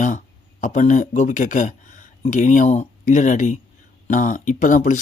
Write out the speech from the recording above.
அப்படின்னு கோபி கேட்க, இங்கே இனியாவும் இல்லை டாடி, நான் இப்போ தான் போலீஸ்.